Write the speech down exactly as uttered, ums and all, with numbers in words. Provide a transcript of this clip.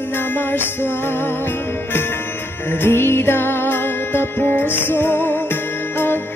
Namarsua, ridaw ta puso.